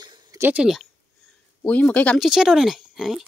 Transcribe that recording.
Chết chưa nhỉ? Ui, một cây gắm chưa chết đâu đây này. Đấy.